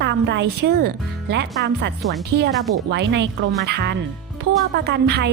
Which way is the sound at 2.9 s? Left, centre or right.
Right.